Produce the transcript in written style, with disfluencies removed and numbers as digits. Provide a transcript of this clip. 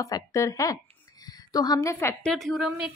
Factor है। तो हमने फैक्टर थ्योरम में।